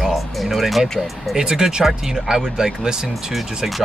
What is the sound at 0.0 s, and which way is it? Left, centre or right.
Speech, centre.